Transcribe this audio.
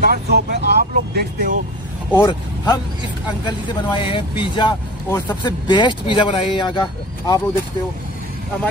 Shop है, आप लोग देखते हो। और हम इस अंकल जी से बनवाए हैं पिज्जा और सबसे बेस्ट पिज्जा बनाए हैं यहाँ का, आप लोग देखते हो। हमारे।